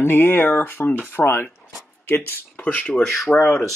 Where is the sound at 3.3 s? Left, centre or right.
Centre.